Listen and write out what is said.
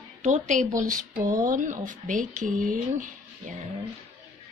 2 tablespoon of baking. Yan.